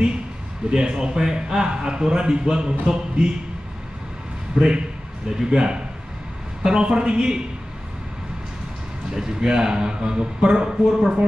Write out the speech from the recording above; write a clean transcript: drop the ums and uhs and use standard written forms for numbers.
Jadi SOP, aturan dibuat untuk di break. Ada juga. Turnover tinggi, ada juga. Poor performance.